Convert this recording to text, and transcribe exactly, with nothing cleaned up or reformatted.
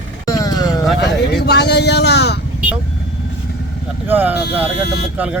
బాగా అయ్యాలా. కరెక్ట్గా ఒక అరగంట ముక్కాలు.